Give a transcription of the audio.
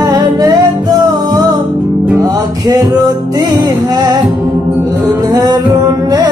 रहने दो, आंखें रोती है उन्हें रोने।